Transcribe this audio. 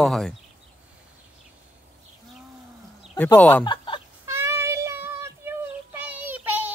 Pomachaj. Nie połam. I love you, baby.